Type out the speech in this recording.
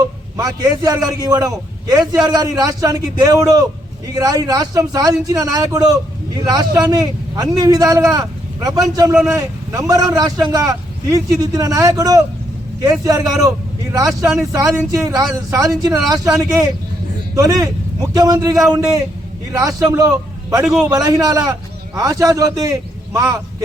మా కేసీఆర్ గారికి ఇవ్వడం. కేసీఆర్ గారి రాష్ట్రానికి దేవుడు, ఈ రాష్ట్రం సాధించిన నాయకుడు, ఈ రాష్ట్రాన్ని అన్ని విధాలుగా ప్రపంచంలోనే నంబర్ 1 రాష్ట్రంగా తీర్చిదిద్దిన నాయకుడు కేసీఆర్ గారు. ఈ రాష్ట్రాన్ని సాధించిన రాష్ట్రానికి తొలి ముఖ్యమంత్రిగా ఉండి ఈ రాష్ట్రంలో బడుగు బలహీనాల ఆశాజ్యోతి మా.